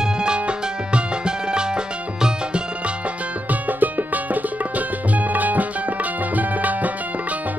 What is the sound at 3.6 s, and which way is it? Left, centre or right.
Music, right.